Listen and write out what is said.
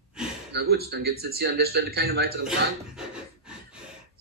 Na gut, dann gibt es jetzt hier an der Stelle keine weiteren Fragen.